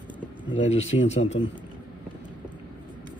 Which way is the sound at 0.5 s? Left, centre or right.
Left.